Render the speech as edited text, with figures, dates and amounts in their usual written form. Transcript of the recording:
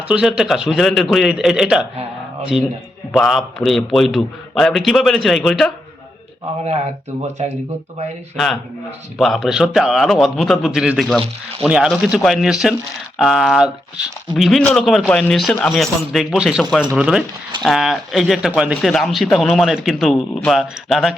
48,000 টাকা সুইজারল্যান্ডের ঘড়ি এটা? হ্যাঁ, চীন, বাপরে পৈডু। মানে আপনি কিভাবে এনেছেন এই ঘড়িটা? আমার এক চাকরি করতো বাইরে, সে হ্যাঁ। থেকে নিয়ে এসেছি। বাপরে, সত্যি আরো অদ্ভুত অদ্ভুত জিনিস দেখলাম। উনি আরো কিছু কয়েন নিয়ে এসছেন, আর বিভিন্ন রকমের কয়েন নিয়ে এসছেন। আমি এখন দেখবো সেই সব কয়েন ধরে ধরে। এই যে একটা কয়েন দেখতে, রাম সীতা হনুমানের কিন্তু, বা রাধা।